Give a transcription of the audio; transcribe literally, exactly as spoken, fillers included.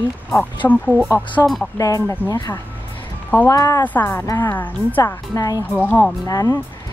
ออกชมพูออกส้มออกแดงแบบนี้ค่ะ เพราะว่าสารอาหารจากในหัวหอมนั้น